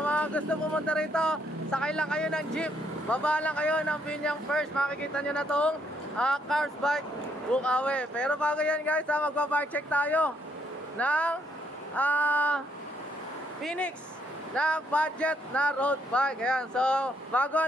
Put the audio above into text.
Mga gusto pumunta rito, sakay lang kayo ng jeep. Baba lang kayo ng Biñan First. Makikita nyo na tong Cars Bike Bocaue. Pero bago yan guys, magba-bike check tayo ng Phoenix na budget na road bike. Ayan, so bago